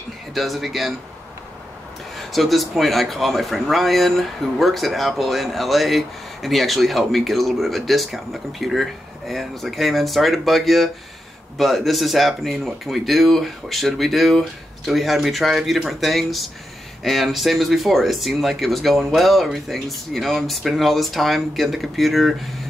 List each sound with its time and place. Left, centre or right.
0.3 s speech: centre
2.1 s speech: centre